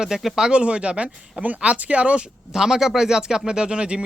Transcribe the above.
দেখলে পাগল হয়ে যাবেন। এবং আজকে আরও ধামাকা প্রাইসে আজকে আপনাদের জন্য জিমি।